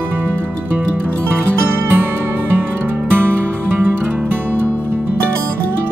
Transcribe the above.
(no speech)